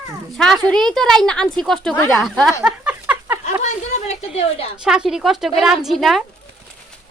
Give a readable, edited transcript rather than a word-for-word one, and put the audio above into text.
শাশুড়ি তো রাই আনছি কষ্ট কইরা, শাশুড়ি কষ্ট করে আনছি না।